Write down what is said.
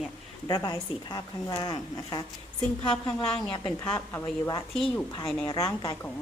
ระบายสีภาพข้างล่างนะคะ ซึ่งภาพข้างล่างเนี้ยเป็นภาพอวัยวะที่อยู่ภายในร่างกายของ